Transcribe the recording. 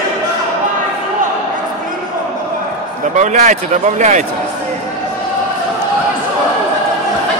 Добавляйте, добавляйте.